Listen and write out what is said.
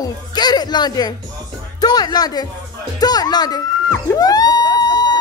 Get it, London. Do it, London. Do it, London. Woo!